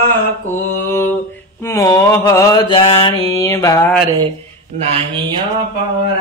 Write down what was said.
କୁ ମୋହ ଜାଣିବାରେ ନାହିଁ।